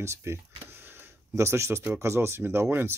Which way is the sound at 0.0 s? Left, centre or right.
Right.